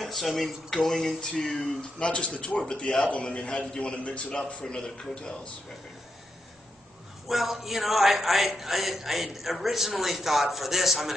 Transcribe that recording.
So, I mean, going into not just the tour, but the album, I mean, how did you want to mix it up for another Coattails record? Well, you know, I originally thought for this I'm going